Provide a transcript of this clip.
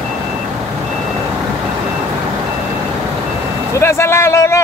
Sudah salah lolo.